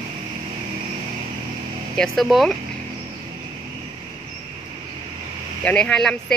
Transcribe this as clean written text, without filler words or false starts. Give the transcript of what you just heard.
Chậu số 4. Chậu này 25 cm.